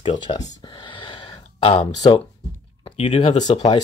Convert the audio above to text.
Skill chests. So you do have the supply